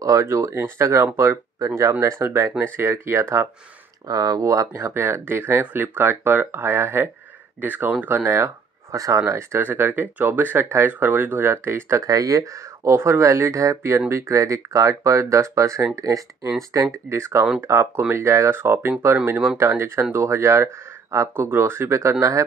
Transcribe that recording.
और जो इंस्टाग्राम पर पंजाब नेशनल बैंक ने शेयर किया था वो आप यहाँ पे देख रहे हैं। फ्लिपकार्ट पर आया है डिस्काउंट का नया फसाना, इस तरह से करके 24 से 28 फरवरी 2023 तक है ये ऑफ़र वैलिड है। PNB credit card पर 10% इंस्टेंट डिस्काउंट आपको मिल जाएगा शॉपिंग पर। मिनिमम ट्रांजैक्शन 2000 आपको ग्रोसरी पे करना है।